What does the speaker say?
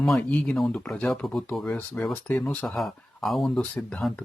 ನಮ್ಮ ಈಗಿನ ಒಂದು ಪ್ರಜಾಪ್ರಭುತ್ವ ವ್ಯವಸ್ಥೆಯನ್ನು ಸಹ ಆ ಒಂದು ಸಿದ್ಧಾಂತ.